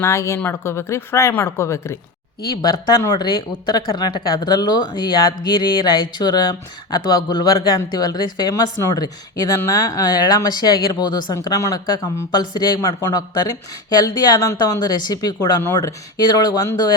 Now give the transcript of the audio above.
ಚೆನ್ನಾಗಿ ಏನು ಮಾಡ್ಕೋಬೇಕ್ರಿ, ಫ್ರೈ ಮಾಡ್ಕೋಬೇಕ್ರಿ. ಈ ಬರ್ತಾ ನೋಡ್ರಿ, ಉತ್ತರ ಕರ್ನಾಟಕ, ಅದರಲ್ಲೂ ಈ ಯಾದಗಿರಿ, ರಾಯಚೂರು ಅಥವಾ ಗುಲ್ಬರ್ಗ ಅಂತೀವಲ್ರಿ, ಫೇಮಸ್ ನೋಡ್ರಿ. ಇದನ್ನು ಎಳ್ಳಮಸಿ ಆಗಿರ್ಬೋದು, ಸಂಕ್ರಮಣಕ್ಕೆ ಕಂಪಲ್ಸರಿಯಾಗಿ ಮಾಡ್ಕೊಂಡು ಹೋಗ್ತಾರೆ. ಹೆಲ್ದಿ ಆದಂಥ ಒಂದು ರೆಸಿಪಿ ಕೂಡ ನೋಡ್ರಿ. ಇದ್ರೊಳಗೆ ಒಂದು.